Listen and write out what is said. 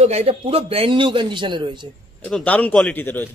গাড়িটা পুরো brand new কন্ডিশনে রয়েছে। একদম দারুণ কোয়ালিটিতে রয়েছে।